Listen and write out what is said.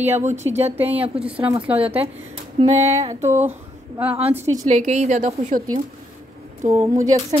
या वो छिज जाते हैं या कुछ इस तरह मसला हो जाता है। मैं तो अनस्टिच लेके ही ज़्यादा खुश होती हूँ, तो मुझे अक्सर।